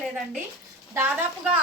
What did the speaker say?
లేదండి. దాదాపుగా.